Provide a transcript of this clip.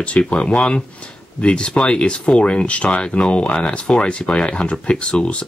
2.1. The display is 4-inch diagonal and that's 480 by 800 pixels.